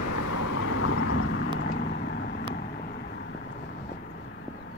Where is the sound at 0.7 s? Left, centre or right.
Left.